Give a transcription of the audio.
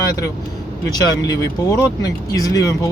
Включаємо лівий поворотник і з лівим.